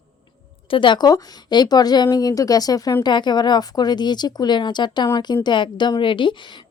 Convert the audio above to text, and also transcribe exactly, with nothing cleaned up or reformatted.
তো দেখো, এই পর্যায়ে আমি কিন্তু গ্যাসের ফ্লেমটা একেবারে অফ করে দিয়েছি। কুলের আচারটা আমার কিন্তু একদম রেডি।